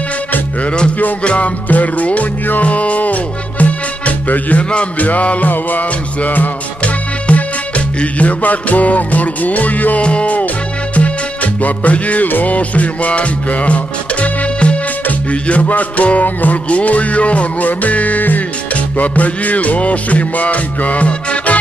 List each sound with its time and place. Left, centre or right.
0.9 s music: left